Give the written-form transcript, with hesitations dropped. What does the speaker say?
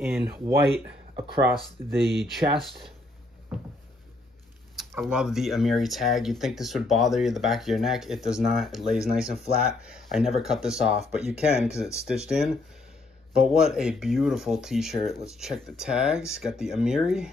In white across the chest. I love the Amiri tag. You'd think this would bother you, the back of your neck. It does not. It lays nice and flat. I never cut this off, but you can because it's stitched in. But what a beautiful t-shirt. Let's check the tags. Got the Amiri.